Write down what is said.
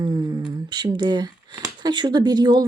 Şimdi sanki şurada bir yol